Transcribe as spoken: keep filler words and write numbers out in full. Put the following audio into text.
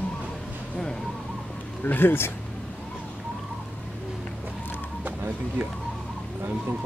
Yeah. It is. I think yeah. I think.